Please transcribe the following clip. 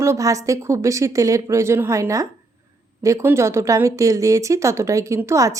ভাজতে খুব বেশি তেলের প্রয়োজন হয় না। দেখুন, যতটা আমি তেল দিয়েছি ততটাই কিন্তু আছে।